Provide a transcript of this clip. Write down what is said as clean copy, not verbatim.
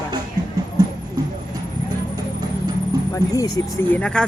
วันที่ 14 นะคะ